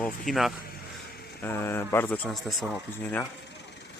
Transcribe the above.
W Chinach bardzo częste są opóźnienia.